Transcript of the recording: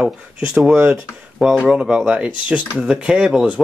Just a word while we're on about that, it's just the cable as well.